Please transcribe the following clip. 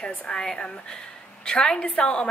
Because I am trying to sell all my